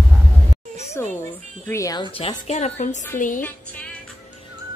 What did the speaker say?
So, Brielle just got up from sleep.